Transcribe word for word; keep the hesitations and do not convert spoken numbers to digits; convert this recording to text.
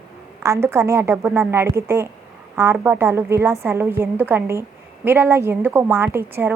అందుకని ఆ డబ్బు నన్ను అడిగితే ఆర్భాటాలు విలాసాలు ఎందుకండి? మీరు అలా ఎందుకో మాట ఇచ్చారు?